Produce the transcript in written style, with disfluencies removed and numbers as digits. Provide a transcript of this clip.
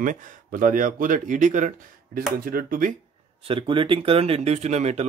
में बता दिया आपको that eddy current, it is considered to be circulating current induced in a metal.